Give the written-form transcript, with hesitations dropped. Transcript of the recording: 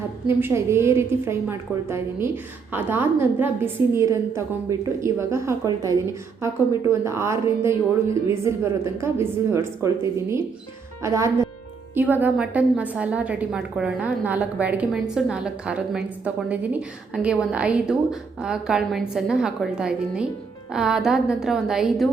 10 ನಿಮಿಷ ಇದೇ ರೀತಿ ಫ್ರೈ ಮಾಡ್ಕೊಳ್ತಾ ಇದ್ದೀನಿ. ಅದಾದ ನಂತರ ಬಿಸಿ ನೀರನ್ನು ತೊಗೊಂಬಿಟ್ಟು ಇವಾಗ ಹಾಕ್ಕೊಳ್ತಾ ಇದ್ದೀನಿ. ಹಾಕೊಂಬಿಟ್ಟು ಒಂದು 6ರಿಂದ 7 ವಿಸಿಲ್ ಬರೋ ತನಕ ವಿಸಿಲ್ ಹೊಡೆಸ್ಕೊಳ್ತಿದ್ದೀನಿ. ಅದಾದ ಇವಾಗ ಮಟನ್ ಮಸಾಲ ರೆಡಿ ಮಾಡ್ಕೊಳ್ಳೋಣ. 4 ಬ್ಯಾಡಗಿ ಮೆಣಸು, 4 ಖಾರದ ಮೆಣಸು ತೊಗೊಂಡಿದ್ದೀನಿ. ಹಾಗೆ ಒಂದು 5 ಕಾಳು ಮೆಣಸನ್ನು ಹಾಕ್ಕೊಳ್ತಾ ಇದ್ದೀನಿ. ಅದಾದ ನಂತರ ಒಂದು 5.